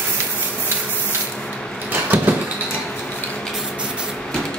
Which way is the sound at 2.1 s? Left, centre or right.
Right.